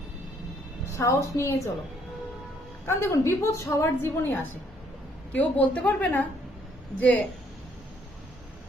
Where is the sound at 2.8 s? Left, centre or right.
Left.